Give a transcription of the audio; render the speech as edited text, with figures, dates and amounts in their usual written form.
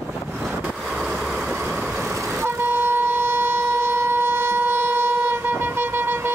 (no speech)